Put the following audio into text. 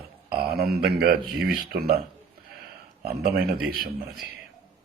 ఆనందంగా జీవిస్తున్న అందమైన దేశం మనది.